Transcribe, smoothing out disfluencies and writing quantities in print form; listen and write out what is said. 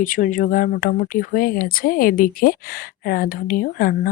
কিছু জোগাড় মোটামুটি হয়ে গেছে। এদিকে রাঁধুনিও রান্না।